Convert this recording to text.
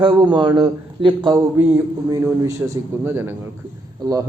വുമാണ് ലിഖൗമി യുഅ്മിനൂൻ, വിശ്വസിക്കുന്ന ജനങ്ങൾക്ക്. അള്ളാഹു.